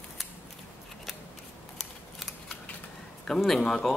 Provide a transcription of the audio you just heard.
咁另外嗰